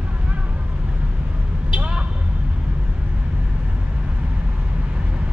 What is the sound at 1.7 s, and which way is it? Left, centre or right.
Vehicle, right.